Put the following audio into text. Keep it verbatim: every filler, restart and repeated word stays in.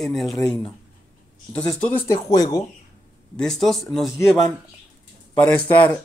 En el reino. Entonces todo este juego de estos nos llevan para estar.